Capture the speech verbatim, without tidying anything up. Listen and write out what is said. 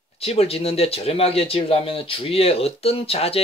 집을 짓는데 저렴하게 지으려면 주위에 어떤 자재